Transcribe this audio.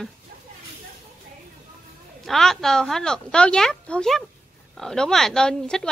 Đó, tô hết luôn. Tô giáp, tô giáp. Đúng rồi, tô xích qua.